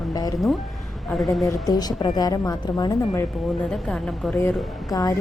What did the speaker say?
ഉണ്ടായിരുന്നു. അവരുടെ നിർദ്ദേശപ്രകാരം മാത്രമാണ് നമ്മൾ പോകുന്നത്. കാരണം കുറേ.